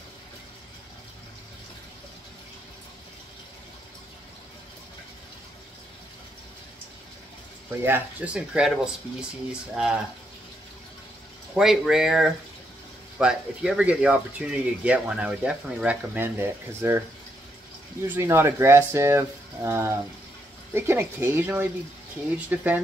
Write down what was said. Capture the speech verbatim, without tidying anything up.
But yeah, just incredible species. Uh, quite rare, but if you ever get the opportunity to get one, I would definitely recommend it 'cause they're usually not aggressive. Um, they can occasionally be cage defensive.